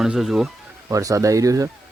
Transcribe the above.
છે, જુઓ, વરસાદ આવી રહ્યો છે.